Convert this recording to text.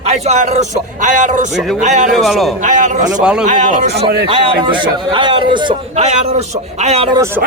আইসো 1800, আয় 1800, আয় 1800, আয় 1800, আয় 1800, আয় 1800, আয় 1800, আয় 1800, আয় 1800।